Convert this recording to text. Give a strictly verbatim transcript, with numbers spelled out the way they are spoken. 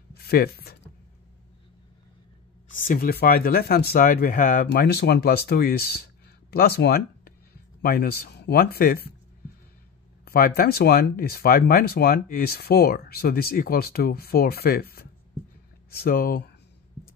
fifth. Simplify the left-hand side, we have minus one plus two is plus one, minus one fifth. five times one is five minus one is four. So this equals to four fifths. So